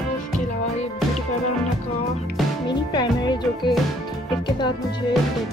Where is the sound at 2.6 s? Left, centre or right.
Centre.